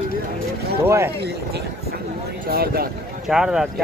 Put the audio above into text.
दो है, चार दांत। चार दांत।